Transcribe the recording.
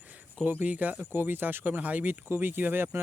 কবি চাষ করবেন, হাইব্রিড কবি কীভাবে আপনারা।